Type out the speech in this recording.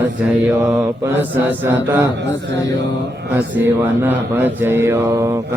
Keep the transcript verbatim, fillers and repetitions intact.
จโยปัสสะตะ ปัจจโย อสิวนาปัจจโย.